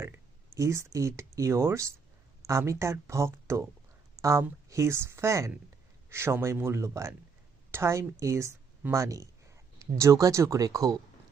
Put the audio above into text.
Is it yours? আমি তার ভক্ত। I'm his fan. সময় মূল্যবান। Time is money. যোগাযোগ রেখো।